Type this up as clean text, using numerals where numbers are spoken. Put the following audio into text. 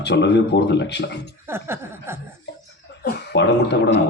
சொல்லவே போகிறதில்ல. ஆக்சுவலாக படம் கொடுத்தா கூட நான்.